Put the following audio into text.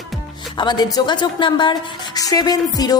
আমাদের যোগাযোগ নাম্বার 70।